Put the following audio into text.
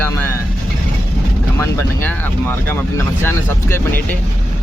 Comment பண்ணுங்கள். அப்போ மறக்காமல் அப்படின்னு நம்ம சேனல் சப்ஸ்கிரைப் பண்ணிவிட்டு.